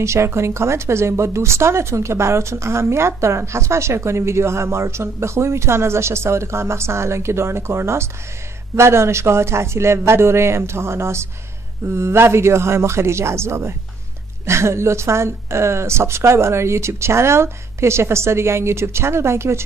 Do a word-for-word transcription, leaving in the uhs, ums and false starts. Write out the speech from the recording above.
Share کنین، کامنت بذارین با دوستانتون که براتون اهمیت دارن. حتما share کنین ویدیوهای ما رو، چون به خوبی می‌تونن ازش استفاده کنن، مخصوصا الان که دوران کروناست و دانشگاه ها تعطیله و دوره امتحاناست و ویدیوهای ما خیلی جذابه. لطفا subscribe on our YouTube channel، P H F Study Gang YouTube channel، برای اینکه.